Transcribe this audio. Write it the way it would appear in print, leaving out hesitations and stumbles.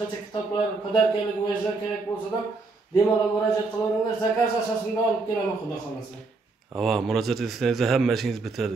Kitoblar, подарка lik vajlar kerak bo'lsa ham bemalol murojaat qilaveringlar. Заказ asosida olib kelaman, xudo xohlasa. Ava, murojaat etsangiz hamma ishingiz bitadi.